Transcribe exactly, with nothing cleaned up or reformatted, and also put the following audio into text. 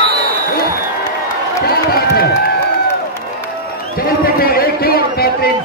क्या बात है, जबलपुर को एक और बेहतरीन।